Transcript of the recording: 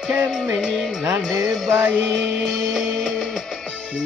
懸命になればいい。